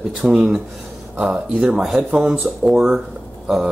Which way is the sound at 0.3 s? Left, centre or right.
Centre.